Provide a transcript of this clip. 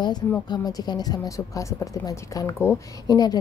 Semoga majikannya sama suka seperti majikanku. Ini adalah.